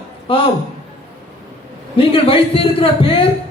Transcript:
ஆம், நீங்கள் வைத்திருக்கிற பேர்.